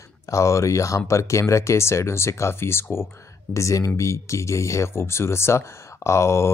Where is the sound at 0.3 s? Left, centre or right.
Left.